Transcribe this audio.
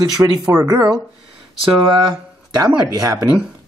Looks ready for a girl. So that might be happening.